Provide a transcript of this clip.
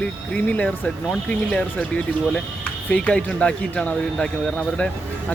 Creamy layer, non creamy layer certificate ഇതുപോലെ ഫേക്കായിട്ട് ഉണ്ടാക്കിയിട്ടാണ് അവർ ഉണ്ടാക്കിയത്. കാരണം അവരുടെ